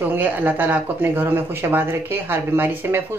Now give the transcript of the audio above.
होंगे। अल्लाह ताला आपको अपने घरों में खुश आबाद रखे, हर बीमारी से महफूज।